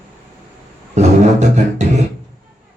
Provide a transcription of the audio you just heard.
నవ్వుట కంటే.